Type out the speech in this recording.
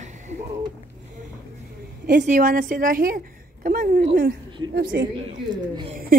Is you wanna sit right here? Come on. Oopsie. Very good.